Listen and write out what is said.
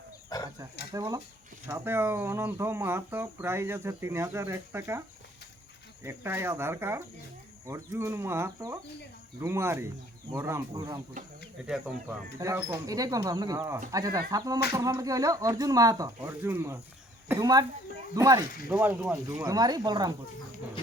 আচ্ছা, সাথে বলো। সাথে অনন্ত মাহাতো, প্রাইজ আছে 3001 টাকা, একটাই আধার কার্ড। অর্জুন মাহাতো, ডুমারি, বলরামপুর। বলরামপুর। এটা কনফার্ম। এটাও কম। এটাই কনফার্ম নাকি? হ্যাঁ। আচ্ছা, 7 নম্বর কনফার্ম কি হলো? অর্জুন মাহাতো। অর্জুন মাহাতো। ডুমারি। ডুমারি, ডুমারি। ডুমারি, বলরামপুর।